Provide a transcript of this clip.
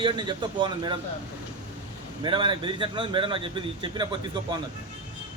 నేను చెప్తా పోను madam. Madam ఆయన బెదిరించినట్టున్నది. మేడం నాకు చెప్పింది, చెప్పినప్పుడు తీసుకోపో అన్నది.